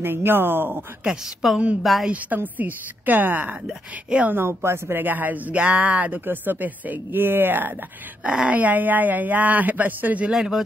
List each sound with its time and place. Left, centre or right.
0.0 s speech: right
1.4 s a woman's voice: centre
2.0 s speech: right
3.6 s speech: centre
4.3 s speech: right
5.0 s speech: right
6.2 s speech: right
8.2 s speech: centre
10.3 s speech: centre